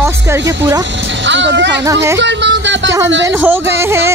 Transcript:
Cross करके पूरा उनको दिखाना है कि हम विन हो गए हैं।